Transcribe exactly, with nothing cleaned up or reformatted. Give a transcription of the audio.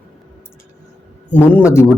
முன்மதி.